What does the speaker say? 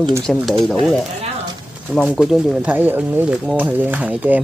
Anh chị xem đầy đủ lại. Mong cô chú anh chị mình thấy ưng ý được mua thì liên hệ cho em.